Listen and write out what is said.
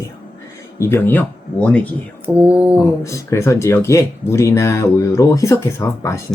이 병이요, 원액이에요. 오. 그래서 이제 여기에 물이나 우유로 희석해서 마시는.